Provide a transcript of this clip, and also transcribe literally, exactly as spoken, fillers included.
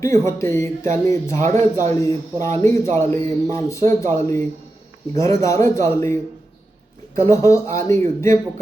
होते. त्यांनी झाडं जाळली, प्राणी जाळले, माणसं जाळली, घरदारं जाळली, कलह आणि युद्धे.